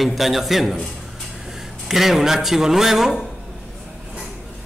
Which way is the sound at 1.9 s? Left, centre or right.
Centre.